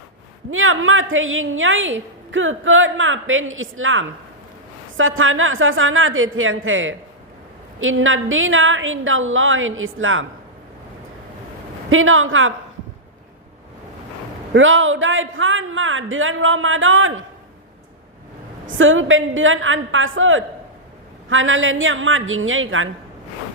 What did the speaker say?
เนียะมัตที่ยิ่งใหญ่คือเกิดมาเป็นอิสลาม ศาสนาที่เที่ยงแท้ إن الدين عند الله الإسلام พี่น้องครับ เราได้ผ่านมาเดือนรอมฎอน ซึ่งเป็นเดือนอันประเสริฐ หานั้นแหละเนียะมัตยิ่งใหญ่กัน